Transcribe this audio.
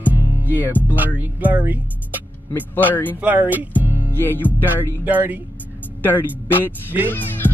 Yeah, blurry. Blurry. McFlurry. Flurry. Yeah, you dirty. Dirty. Dirty bitch. Bitch.